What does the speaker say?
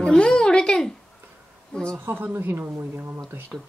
もう折れてんの。ほら、母の日の思い出がまた一つ。